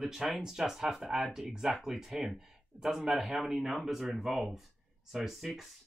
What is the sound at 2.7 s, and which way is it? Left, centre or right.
Speech, right.